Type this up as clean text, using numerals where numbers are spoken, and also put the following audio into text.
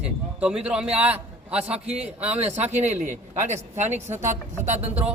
તો મિત્રો, અમે આ સાખી અમે સાખી નહીં લઈએ, કારણ કે સ્થાનિક સત્તાતંત્રો.